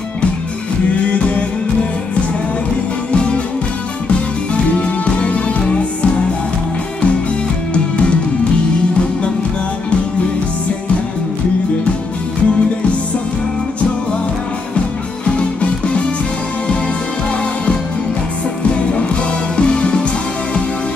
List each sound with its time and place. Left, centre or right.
1.1 s music: left
3.1 s music: left
4.7 s music: left
7.7 s music: left
15.2 s music: left
19.5 s music: left